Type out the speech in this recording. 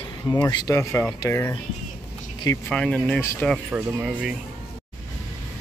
More stuff out there. Keep finding new stuff for the movie.